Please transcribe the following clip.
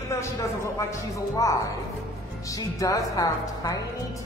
Even though she doesn't look like she's alive, she does have tiny